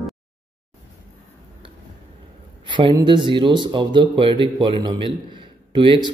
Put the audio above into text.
Find the zeros of the quadratic polynomial 2x.